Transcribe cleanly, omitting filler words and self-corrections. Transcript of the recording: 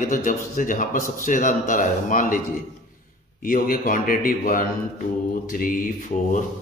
तो जब से जहाँ पर सबसे ज़्यादा अंतर आएगा, मान लीजिए ये हो गया क्वांटिटी 1 2 3 4।